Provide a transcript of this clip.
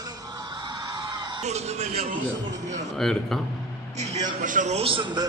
കൊടുക്കുന്നില്ല, റോസ് കൊടുക്കുകയാണ്. എടുക്കാം. ഇല്ല, പക്ഷെ റോസ് ഉണ്ട്.